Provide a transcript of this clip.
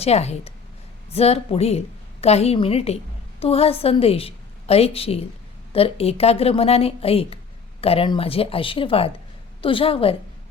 आहेत. जर पुढील काही मिनिटे तू हा संदेश ऐकशील तर एकाग्र मनाने ऐक, कारण माझे आशीर्वाद तुझ्यावर.